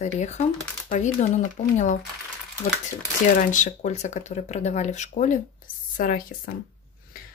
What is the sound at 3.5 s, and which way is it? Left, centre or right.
Speech, left.